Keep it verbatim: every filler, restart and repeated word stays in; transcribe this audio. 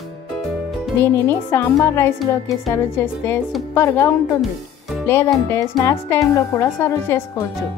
దీనిని సాంబార్ రైస్లోకి సర్వ్ చేస్తే సూపర్గా ఉంటుంది. లేదంటే స్నాక్స్ టైంలో కూడా సర్వ్ చేసుకోవచ్చు.